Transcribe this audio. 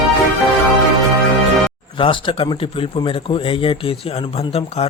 రాష్ట్ర కమిటీ పిలుపు మేరకు ఏఐటీయూసీ అనుబంధ.